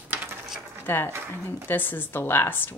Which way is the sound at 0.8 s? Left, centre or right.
Left.